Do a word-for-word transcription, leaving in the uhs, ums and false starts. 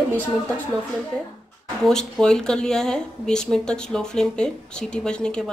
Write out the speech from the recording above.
बीस मिनट तक slow flame पे। गोश्त बॉईल कर लिया है बीस मिनट तक स्लो फ्लेम पे सीटी बजने के बाद।